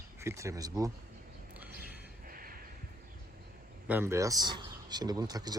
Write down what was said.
Filtremiz bu. Bembeyaz. Şimdi bunu takacağız.